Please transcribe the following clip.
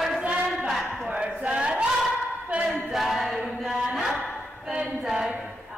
And backwards and up and down and up and down.